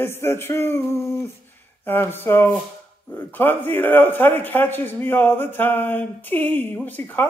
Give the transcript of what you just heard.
It's the truth. I'm so clumsy, little Tuddy catches me all the time. Tee, whoopsie caught.